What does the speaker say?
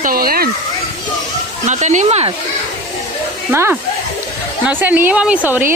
Tobogán. ¿No te animas? No. No se anima mi sobrino.